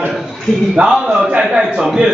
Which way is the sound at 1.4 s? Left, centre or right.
Centre.